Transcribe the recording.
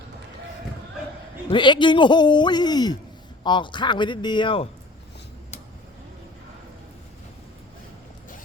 นี่เอ็กยิงโอ้โห ออกข้างไปนิดเดียว